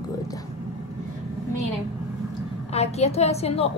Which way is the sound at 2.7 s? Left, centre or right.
Centre.